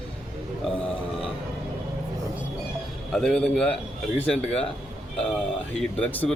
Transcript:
అదేవిధంగా రీసెంట్గా ఈ డ్రగ్స్.